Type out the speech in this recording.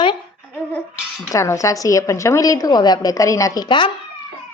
ચાલો, સાક્ષીએ પણ જમી લીધું. હવે આપણે કરી નાખી કામ.